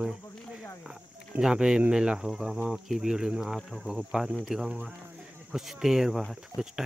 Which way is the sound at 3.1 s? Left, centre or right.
Centre.